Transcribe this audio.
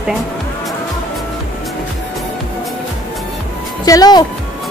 हैं। चलो।